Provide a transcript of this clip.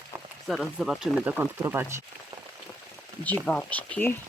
Zaraz zobaczymy, dokąd prowadzi. Dziwaczki.